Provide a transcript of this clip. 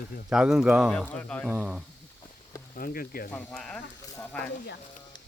작은 거. 어. 안경 끼야 돼.